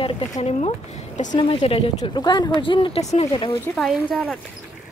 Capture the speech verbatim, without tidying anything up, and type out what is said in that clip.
Argatan immoo das nama jedha jechuudha. Dhugaan hojiin das na jedha, hojii baay'een jaaladha.